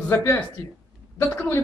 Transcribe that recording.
Запястье. Да ткнули.